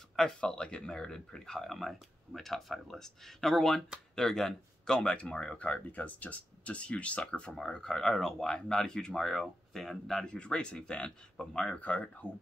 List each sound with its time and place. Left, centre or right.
0.4 s speech: centre
4.9 s speech: left
5.6 s speech: left; by 10.2 s centre
10.2 s speech: left
11.8 s speech: left